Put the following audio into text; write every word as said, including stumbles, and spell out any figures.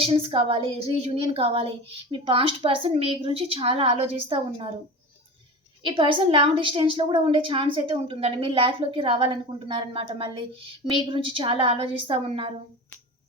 కావాలి, రీయూనియన్ కావాలి. మీ past person మీ గురించి చాలా ఆలోచిస్తూ ఉన్నారు. ఈ పర్సన్ లాంగ్ డిస్టెన్స్లో కూడా ఉండే ఛాన్స్ అయితే ఉంటుందండి. మీ లైఫ్లోకి రావాలనుకుంటున్నారనమాట. మళ్ళీ మీ గురించి చాలా ఆలోచిస్తూ ఉన్నారు.